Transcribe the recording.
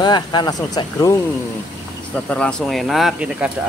Wah, kan langsung cek grung. Starter langsung enak. Ini keadaan.